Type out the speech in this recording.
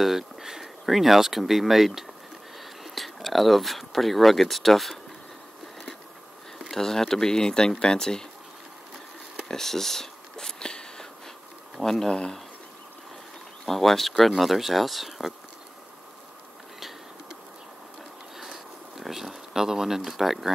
The greenhouse can be made out of pretty rugged stuff. Doesn't have to be anything fancy. This is one my wife's grandmother's house. There's another one in the background.